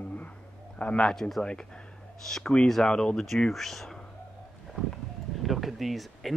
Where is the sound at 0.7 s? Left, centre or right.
Left.